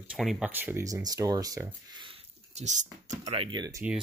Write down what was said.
20 bucks for these in store, so just thought I'd get it to you.